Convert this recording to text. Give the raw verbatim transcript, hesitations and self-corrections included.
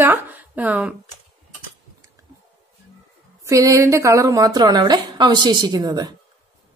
ഫിനൈലിന്റെ colour മാത്രമാണ് അവിടെ അവശേഷിക്കുന്നത്.